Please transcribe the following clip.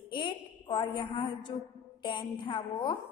8 और यहाँ जो 10 था वो।